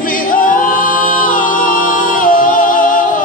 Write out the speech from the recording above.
Me.